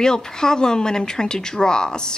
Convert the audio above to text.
Real problem when I'm trying to draw.